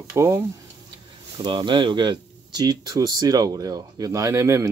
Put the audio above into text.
그 다음에 이게 G2C라고 그래요. 이게 9mm.